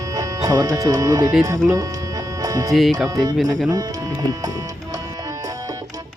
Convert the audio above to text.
সবার কাছে অনুরোধ এটাই থাকলো যে এই কাকু দেখবে না কেন, একটু হেল্প করুন।